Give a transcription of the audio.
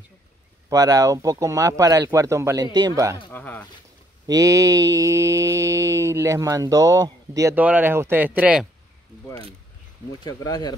Para un poco más para el cuarto Don Valentín, va. Ajá. Y les mandó 10 dólares a ustedes tres. Bueno, muchas gracias.